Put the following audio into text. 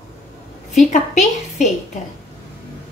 Fica perfeita.